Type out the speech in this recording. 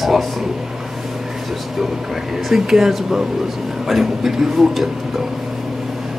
Awesome. Just do look right here. It's a gas bubble, isn't it? Пойдем, убери руки оттуда.